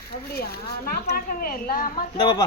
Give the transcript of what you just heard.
அப்படியா? நான் பார்க்கவே இல்லை அம்மா. இந்த பாப்பா.